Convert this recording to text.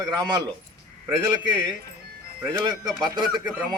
గ్రామాల్లో ప్రజల యొక్క భద్రతకి.